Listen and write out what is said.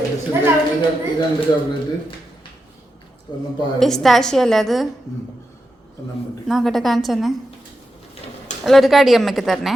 രണ്ട് ചോക്ലേറ്റ്, ഒരെണ്ണം പാൽ. പിസ്താഷ്യോ അല്ലേ അത്? ഒരെണ്ണം. നോക്കട്ടെ, കാണിച്ചെന്നെ. അല്ല, ഒരു കടി അമ്മയ്ക്ക് തരണേ.